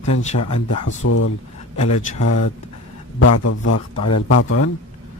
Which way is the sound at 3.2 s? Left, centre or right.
Left.